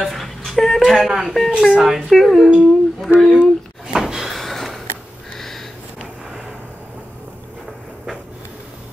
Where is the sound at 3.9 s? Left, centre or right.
Centre.